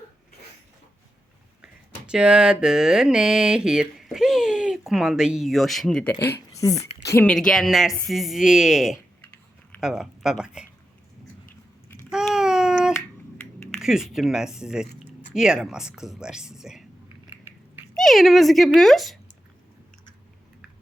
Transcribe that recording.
Cadı Nehir. Hii, kumanda yiyor şimdi de. Siz kemirgenler sizi. Baba bak bak. Aa, küstüm ben size. Yaramaz kızlar size. Niye yaramazlık yapıyoruz?